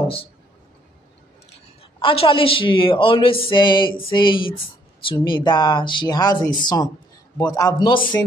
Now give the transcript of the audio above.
Actually, she always say it to me that she has a son, but I've not seen.